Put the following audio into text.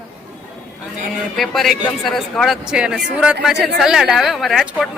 અને પેપર એકદમ સરસ કડક છે. અને સુરતમાં છે ને સલાડ આવે, અમારે રાજકોટમાં.